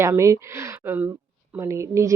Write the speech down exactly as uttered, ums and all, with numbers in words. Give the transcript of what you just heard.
আমি মানে নিজে।